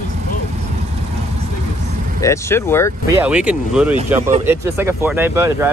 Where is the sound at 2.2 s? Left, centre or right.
Centre.